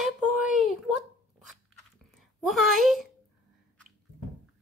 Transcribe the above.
Boy, what? Why?